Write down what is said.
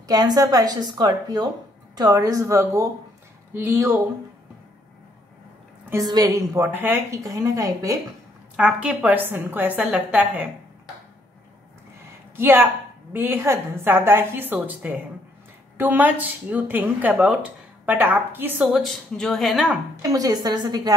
Cancer, Pisces, Scorpio, Taurus, Virgo, Leo is very important है कि कहीं ना कहीं पे आपके पर्सन को ऐसा लगता है कि आप बेहद ज्यादा ही सोचते हैं, too much you think about, but आपकी सोच जो है ना, मुझे इस तरह से दिख रहा।